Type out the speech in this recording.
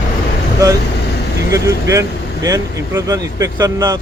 તથા single use ban, enforcement ઇન્સ્પેક્શનના.